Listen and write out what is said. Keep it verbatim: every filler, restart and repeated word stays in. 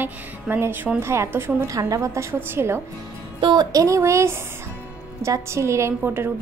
মানে সন্ধ্যায় এত সুন্দর ঠান্ডা বাতাস হচ্ছিল। তো এনিওয়েজ, যাচ্ছি লিরা ইম্পোর্টের।